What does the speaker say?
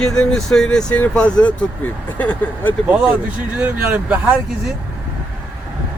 Düşüncelerini söyle, seni fazla tutmayayım. Hadi Valla bakalım. düşüncelerim yani herkesin.